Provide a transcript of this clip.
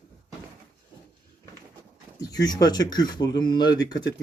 2-3 parça küf buldum. Bunlara dikkat etmek.